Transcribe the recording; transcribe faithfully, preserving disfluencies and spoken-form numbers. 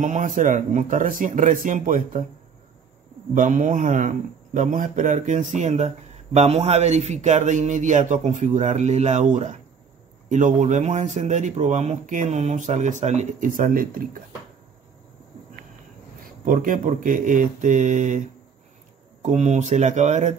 Vamos a hacer algo, como está recién, recién puesta, vamos a, vamos a esperar que encienda. Vamos a verificar de inmediato, a configurarle la hora. Y lo volvemos a encender y probamos que no nos salga esa, esa eléctrica. ¿Por qué? Porque este, como se le acaba de retirar,